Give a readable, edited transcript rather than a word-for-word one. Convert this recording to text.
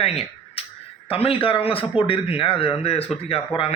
தமிழ்காரவங்க support இருக்குங்க. அது வந்து ஸ்ருதிகா போகிறாங்க.